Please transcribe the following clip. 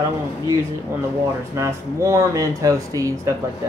I won't use it when the water's nice and warm and toasty and stuff like that.